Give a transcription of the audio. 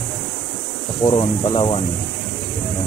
Sa Coron, Palawan.